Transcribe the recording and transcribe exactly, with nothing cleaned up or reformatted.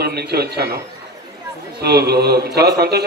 నుంచి వచ్చాను. సో చాలా సంతోషం.